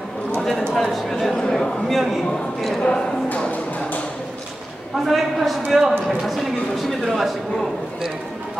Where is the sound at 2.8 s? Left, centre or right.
Left.